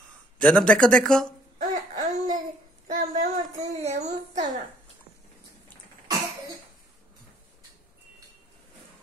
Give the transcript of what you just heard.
জয়নব দেখো দেখো।